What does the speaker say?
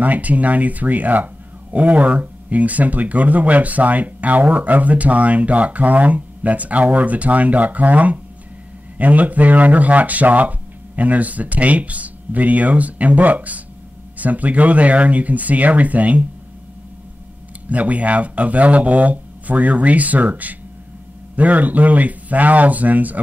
1993 up. Or you can simply go to the website, houroffthetime.com. That's houroffthetime.com. And look there under Hot Shop, and there's the tapes, videos, and books. Simply go there and you can see everything that we have available for your research. There are literally thousands of